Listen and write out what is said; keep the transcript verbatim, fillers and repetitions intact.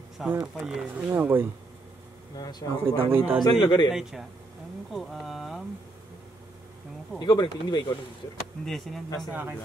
Sakto pa yellow. Ano yan, Koy? Nasa Oh, kitang-kita dito. Saan lugar yan? Light siya. Ewan ko, um... Ewan ko. Ikaw ba nag- hindi ba ikaw nag-picture? Hindi, sinend lang sa akin.